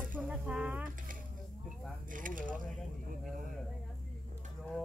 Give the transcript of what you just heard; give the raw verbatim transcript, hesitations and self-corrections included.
ขอบคุณนะคะ จุดนั้นรู้เลยว่าไม่ได้หนีเลย